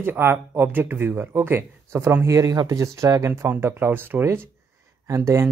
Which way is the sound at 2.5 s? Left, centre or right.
Right.